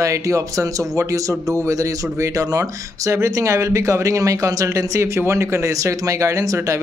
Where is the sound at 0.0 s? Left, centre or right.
Right.